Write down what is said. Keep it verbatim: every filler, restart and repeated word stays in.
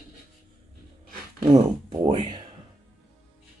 Oh boy.